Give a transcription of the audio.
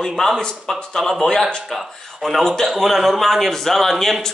Mojí mámy se pak stala vojačka. Ona normálně vzala Němců.